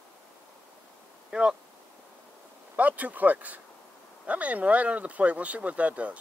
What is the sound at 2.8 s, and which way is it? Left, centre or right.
Speech, right.